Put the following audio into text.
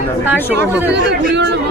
Vishwakarma.